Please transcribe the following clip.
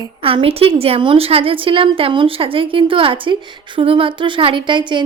আমি ঠিক যেমন সাজেছিলাম তেমন সাজেই কিন্তু আছি, শুধুমাত্র শাড়িটাই চেঞ্জ।